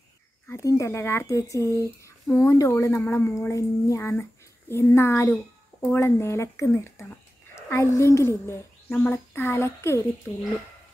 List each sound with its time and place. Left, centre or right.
0.5 s speech: left